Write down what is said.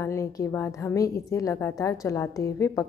डालने के बाद हमें इसे लगातार चलाते हुए।